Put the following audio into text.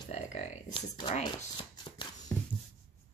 Virgo. This is great.